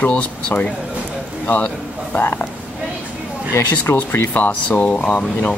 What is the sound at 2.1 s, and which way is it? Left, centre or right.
Speech, left.